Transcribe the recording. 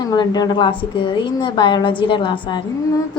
ഞങ്ങൾ രണ്ടുപേരുടെ ക്ലാസ്സിൽ കയറി. ഇന്ന് ബയോളജിയുടെ ക്ലാസ്സായിരുന്നു. ഇന്നത്തെ.